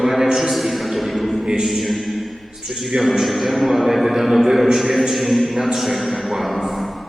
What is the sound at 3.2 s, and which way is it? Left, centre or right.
A man's voice, centre.